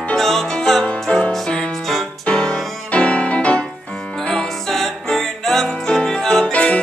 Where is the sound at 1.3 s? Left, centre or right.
Centre.